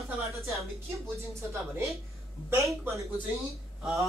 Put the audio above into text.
अर्थबाट चाहिँ हामीले के बुझिन्छ त भने ब्याङ्क भनेको चाहिँ।